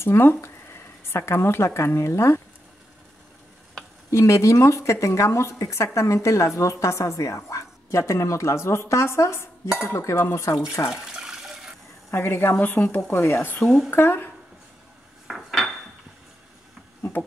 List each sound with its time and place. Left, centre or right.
0.0 s speech: left
4.1 s a woman's voice: left
10.9 s water: centre
12.1 s speech: left
15.2 s dishes: centre